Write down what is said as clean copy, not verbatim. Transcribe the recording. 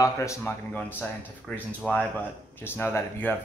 I'm not going to go into scientific reasons why, but just know that if you have